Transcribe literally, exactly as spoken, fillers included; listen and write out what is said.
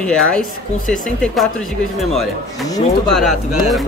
Reais com sessenta e quatro gigas de memória. Muito barato, galera. Muito.